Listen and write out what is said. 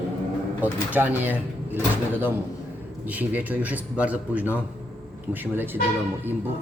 Podliczanie i lecimy do domu. Dzisiaj wieczór już jest bardzo późno. Musimy lecieć do domu.